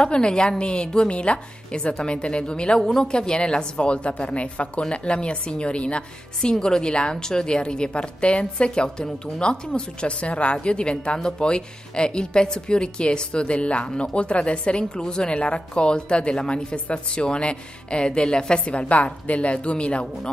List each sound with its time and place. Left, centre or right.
0.0 s speech: left
2.8 s speech: centre; by 6.5 s left
6.5 s speech: centre